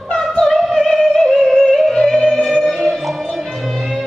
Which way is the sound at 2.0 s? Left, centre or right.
Centre.